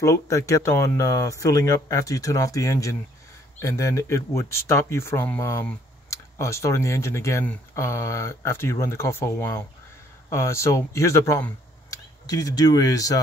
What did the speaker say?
Float that kept on filling up after you turn off the engine, and then it would stop you from starting the engine again after you run the car for a while. So here's the problem. What you need to do is